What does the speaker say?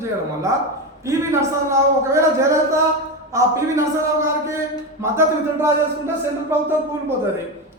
చేయడం వల్ల పివి నరసింహారావు ఒకవేళ జయలలిత ఆ పివి నరసింహారావు గారికి మద్దతు విత్డ్రా చేసుకుంటే సెంట్రల్ ప్రభుత్వం కూలిపోతుంది.